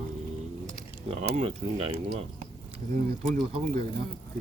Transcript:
그냥 아무나 주는 게 아니구나. 그냥 돈 주고 사본 거야 그냥.